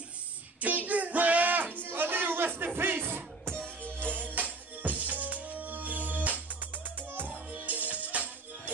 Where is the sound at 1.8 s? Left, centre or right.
Right.